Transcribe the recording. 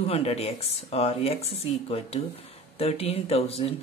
200x, or x is equal to 13,000.